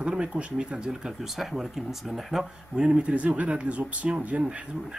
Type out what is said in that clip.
يقدر ما يكونش المثال ديال ال calcul صحيح، ولكن بالنسبة لنا حنا بغينا نميتريزيو غير هاد les options ديال.